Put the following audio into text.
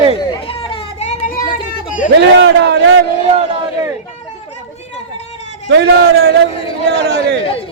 விளையாடாதே, விளையாடாதே, தொழிலாளர்களை விளையாடாதே.